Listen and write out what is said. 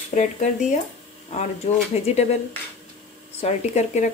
Spread कर दिया और जो वेजिटेबल सॉल्टी करके रखा।